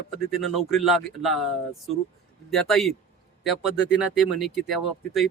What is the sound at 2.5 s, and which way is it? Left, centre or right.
Speech, centre.